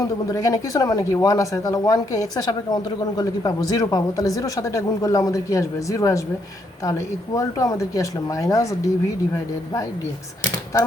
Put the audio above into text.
তো বন্ধুরা, এখানে কিছু না মানে কি ওয়ান আছে। তাহলে ওয়ানকে এক্সের সাপেক্ষে অন্তরীকরণ করলে কি পাবো? জিরো পাবো। তাহলে জিরোর সাথে এটা গুণ করলে আমাদের কি আসবে? জিরো আসবে। তাহলে ইকুয়াল টু আমাদের কি আসলো? Minus dv divided by dx। তার